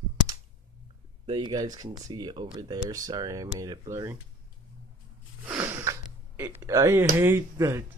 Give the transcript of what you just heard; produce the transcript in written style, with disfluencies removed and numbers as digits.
That you guys can see over there. Sorry I made it blurry. I hate that.